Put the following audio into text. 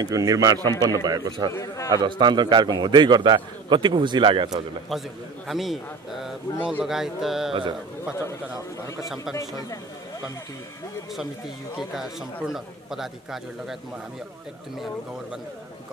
निर्माण सम्पन्न भएको छ। आज हस्तान्तरण कार्यक्रम हुँदै गर्दा कतिको खुसी लागेको छ हजुरलाई? हजुर, हामी म लगायत हर्क साम्पाङ सहयोग कमिटी समिति युकेका सम्पूर्ण पदाधिकारीहरू लगायत हामी एकदमै गौरवान्वित।